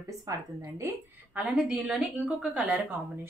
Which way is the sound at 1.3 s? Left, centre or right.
Centre.